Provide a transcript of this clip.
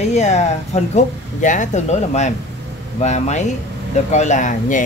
Cái phân khúc giá tương đối là mềm và máy được coi là nhẹ.